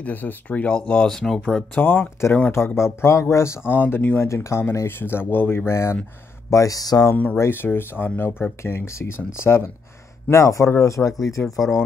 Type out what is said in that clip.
This is Street Outlaws No Prep Talk. Today we're going to talk about progress on the new engine combinations that will be ran by some racers on No Prep King Season 7. Now, photographs directly to photo.